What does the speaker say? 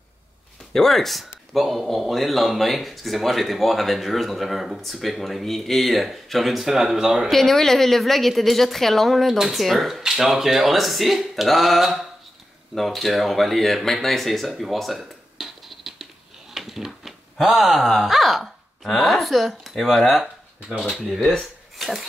It works! Bon, on est le lendemain. Excusez-moi, j'ai été voir Avengers, donc j'avais un beau petit souper avec mon ami et je suis revenu du film à 2 heures. Puis anyway, le vlog était déjà très long, là, donc. Un petit peu. Donc, on a ceci. Tada! Donc, on va aller maintenant essayer ça puis voir ça fait. Ah! Ah! Hein? Bon, ça. Et voilà. Là, on voit plus les vis. Ça.